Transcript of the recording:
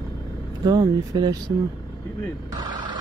Doamne ferește-mă.